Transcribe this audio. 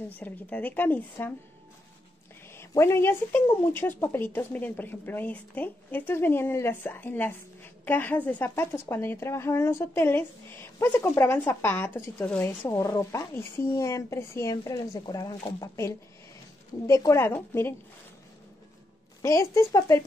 Servilleta de camisa. Bueno, y así tengo muchos papelitos. Miren, por ejemplo, este. Estos venían en las cajas de zapatos. Cuando yo trabajaba en los hoteles, pues se compraban zapatos y todo eso, o ropa. Y siempre, siempre los decoraban con papel decorado. Miren. Este es papel.